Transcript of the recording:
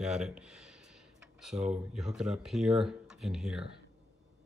At it. So you hook it up here and here.